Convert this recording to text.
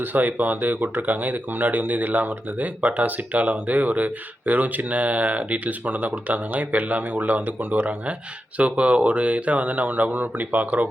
புதுசாக இப்போ வந்து கொடுத்துருக்காங்க. இதுக்கு முன்னாடி வந்து இது இல்லாமல் இருந்தது. பட்டா சிட்டாவில் வந்து ஒரு வெறும் சின்ன டீட்டெயில்ஸ் மட்டும் தான் கொடுத்தாங்க. இப்போ எல்லாமே உள்ளே வந்து கொண்டு வராங்க. ஸோ இப்போ ஒரு இதை வந்து நம்ம டவுன்லோட் பண்ணி பார்க்குறோம்.